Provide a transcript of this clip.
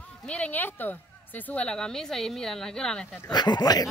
Miren esto. Se sube la camisa y miran las granas que está.